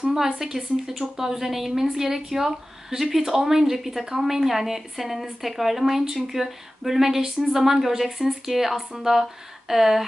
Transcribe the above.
Ise kesinlikle çok daha üzerine eğilmeniz gerekiyor. Repeat olmayın, repeat'e kalmayın. Yani senenizi tekrarlamayın. Çünkü bölüme geçtiğiniz zaman göreceksiniz ki aslında